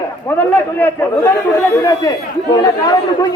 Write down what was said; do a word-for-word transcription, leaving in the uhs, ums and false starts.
முதல்ல சொல்லியாச்சு, முதல் சுற்றுல சொல்லியாச்சு. நீங்க காலையில தூங்கி.